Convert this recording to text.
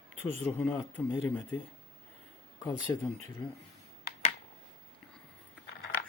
Tuz ruhunu attım, erimedi. Kalsedon türü.